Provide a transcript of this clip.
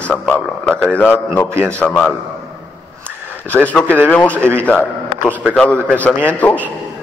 San Pablo. La caridad no piensa mal. Eso es lo que debemos evitar. Los pecados de pensamientos.